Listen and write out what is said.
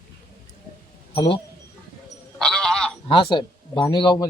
Hello. Hello, हा. हां साहेब, भानेगावमध्ये.